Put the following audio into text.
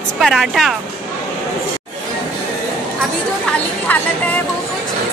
पराठा। अभी जो थाली की हालत है वो कुछ।